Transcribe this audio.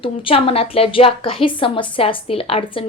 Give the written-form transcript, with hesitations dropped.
तुमच्या मनातल्या ज्या काही समस्या असतील, अडचणी.